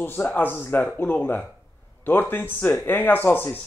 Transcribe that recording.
Azizlar, ulug'lar. To'rtinchisi, eng asosiysi.